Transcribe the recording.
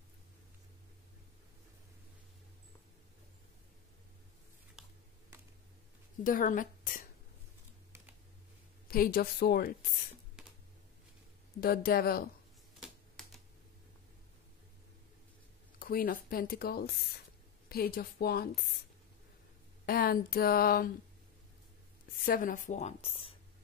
The Hermit, Page of Swords, the Devil, Queen of Pentacles, Page of Wands, and Seven of Wands.